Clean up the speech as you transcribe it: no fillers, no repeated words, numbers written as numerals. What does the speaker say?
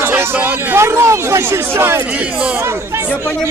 Воров защищаете! Я понимаю.